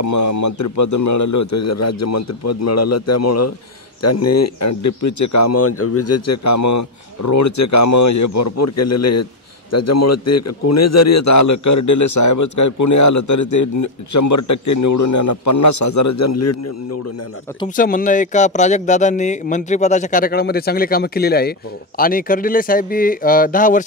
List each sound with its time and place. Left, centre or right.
0.0 s speech: left
17.7 s speech: left